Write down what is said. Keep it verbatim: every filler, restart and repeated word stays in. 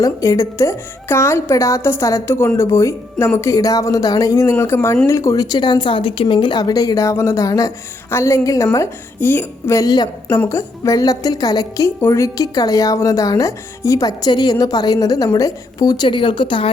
എടുത്ത് കാൽപ്പെടാത്ത സ്ഥലത്ത് കൊണ്ടുപോയി നമുക്ക് ഇടാവുന്നതാണ്. ഇനി നിങ്ങൾക്ക് മണ്ണിൽ കുഴിച്ചിടാൻ സാധിക്കുമെങ്കിൽ അവിടെ ഇടാവുന്നതാണ്. അല്ലെങ്കിൽ നമ്മൾ ഈ വെല്ലം നമുക്ക് വെള്ളത്തിൽ കലക്കി ഒഴുക്കി കളയാവുന്നതാണ്. ഈ പച്ചരി എന്ന് പറയുന്നത് നമ്മുടെ പൂച്ചെടികൾക്ക് താഴെ.